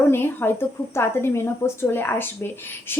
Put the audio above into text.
হয়তো খুব তাড়াতাড়ি মেনোপজ চলে আসবে।